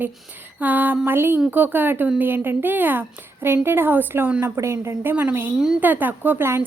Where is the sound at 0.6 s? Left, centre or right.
Right.